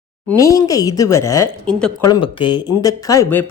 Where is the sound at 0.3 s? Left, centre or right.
Centre.